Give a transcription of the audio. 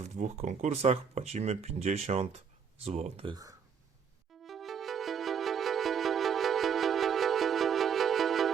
W dwóch konkursach płacimy 50 zł.